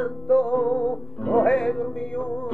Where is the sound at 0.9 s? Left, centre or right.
Centre.